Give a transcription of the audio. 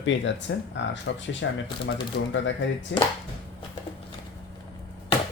পেয়ে যাচ্ছেন। আর সবশেষে আমি আপনাদের মাঝে ড্রোনটা দেখা দিচ্ছি।